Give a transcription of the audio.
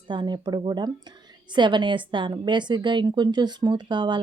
ఎప్పుడు కూడా 7 వేస్తాను. బేసిక్గా ఇంకొంచెం స్మూత్ కావాలి.